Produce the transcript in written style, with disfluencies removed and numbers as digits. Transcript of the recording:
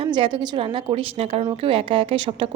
যে এত কিছু রান্না করিস না, কারণ ওকেও একা একাই সবটা।